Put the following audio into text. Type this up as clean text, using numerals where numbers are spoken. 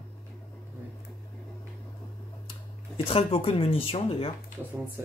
Oui. Il te reste beaucoup de munitions d'ailleurs. 67.